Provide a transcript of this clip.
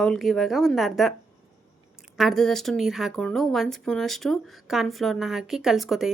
ಬೌಲ್ಗೆ ಇವಾಗ ಒಂದು ಅರ್ಧದಷ್ಟು ನೀರು ಹಾಕ್ಕೊಂಡು 1 ಸ್ಪೂನಷ್ಟು ಕಾರ್ನ್ಫ್ಲೋರ್ನ ಹಾಕಿ ಕಲಿಸ್ಕೊತಾ.